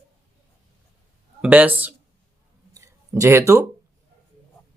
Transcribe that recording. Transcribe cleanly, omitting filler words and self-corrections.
ব্যাস, যেহেতু।